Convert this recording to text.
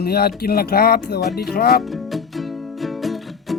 อนุญาตกินแล้วครับ สวัสดีครับ